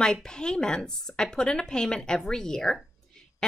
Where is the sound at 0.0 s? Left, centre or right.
Centre.